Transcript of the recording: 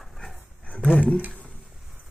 And then.